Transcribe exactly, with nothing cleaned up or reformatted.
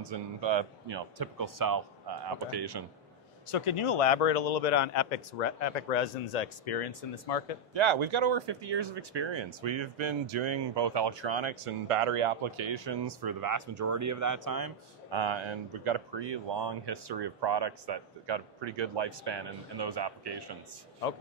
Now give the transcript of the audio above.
And uh, you know, typical cell uh, application. Okay. So can you elaborate a little bit on Epic's Re- EpicResin's experience in this market? Yeah, we've got over fifty years of experience. We've been doing both electronics and battery applications for the vast majority of that time. Uh, and we've got a pretty long history of products that got a pretty good lifespan in, in those applications. Okay.